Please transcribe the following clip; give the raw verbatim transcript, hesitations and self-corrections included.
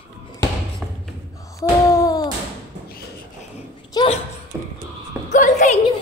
हो, चलो, गोल करेंगे।